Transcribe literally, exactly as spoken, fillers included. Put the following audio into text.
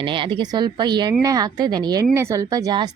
ಅದಕ್ಕೆ ಸ್ವಲ್ಪ ಎಣ್ಣೆ ಹಾಕ್ತಾ ಇದ್ದೇನೆ. ಎಣ್ಣೆ ಸ್ವಲ್ಪ ಜಾಸ್ತಿ.